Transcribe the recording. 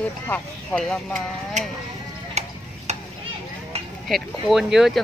ผักผลไม้ เห็ดโคนเยอะจัง